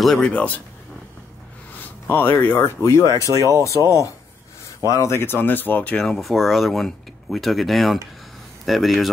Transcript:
Liberty Bells. Oh, there you are. Well, you actually all saw. Well, I don't think it's on this vlog channel. Before our other one, we took it down. That video's